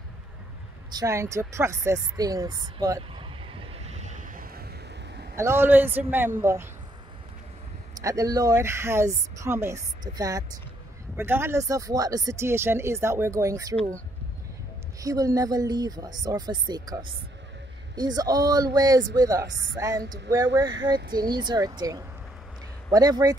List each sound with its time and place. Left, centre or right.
0.9 s a sound: centre; by 4.6 s right
5.3 s speech: centre
8.0 s speech: centre
15.0 s speech: centre
20.0 s speech: right
21.2 s speech: centre